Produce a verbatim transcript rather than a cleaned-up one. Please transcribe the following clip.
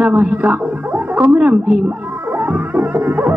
ధారావాహిక కొమురం భీం.